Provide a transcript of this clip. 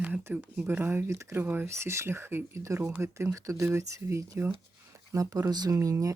Негатив убираю, відкриваю всі шляхи і дороги тим, хто дивиться відео, на порозуміння.